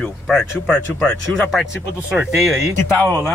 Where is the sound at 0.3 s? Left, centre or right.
Centre.